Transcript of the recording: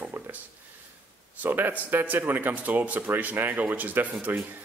With this. So that's it when it comes to lobe separation angle, which is definitely